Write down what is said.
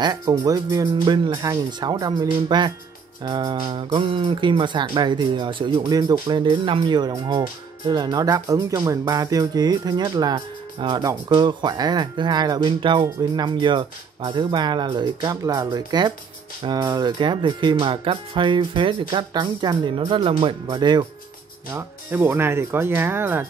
Cùng với viên pin là 2600 mAh. Có khi mà sạc đầy thì sử dụng liên tục lên đến 5 giờ đồng hồ, tức là nó đáp ứng cho mình ba tiêu chí. Thứ nhất là động cơ khỏe này, thứ hai là pin trâu, pin 5 giờ, và thứ ba là lưỡi cắt là lưỡi kép. Lưỡi kép thì khi mà cắt phay phết thì cắt trắng chanh thì nó rất là mịn và đều. Đó, cái bộ này thì có giá là.